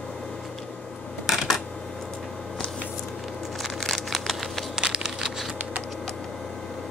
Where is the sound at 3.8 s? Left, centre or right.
Centre.